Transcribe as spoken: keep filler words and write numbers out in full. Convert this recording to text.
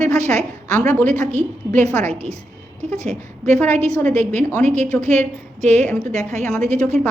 ভাষায় আমরা বলে থাকি ব্লেফারাইটিস, ঠিক আছে? ব্লেফারাইটিস হলে দেখবেন অনেকে চোখের যে, আমি একটু দেখাই, আমাদের যে চোখের।